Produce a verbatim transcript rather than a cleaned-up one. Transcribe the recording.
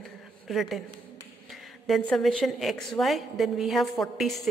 Written. Then summation xy, then we have forty-six.